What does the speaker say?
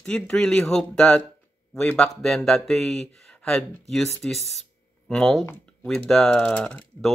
Did really hope that way back then that they had used this mold with the